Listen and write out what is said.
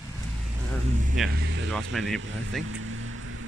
Yeah, that was my neighbor, I think.